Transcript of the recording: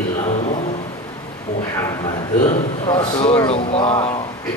Illallah Muhammadur Rasulullah.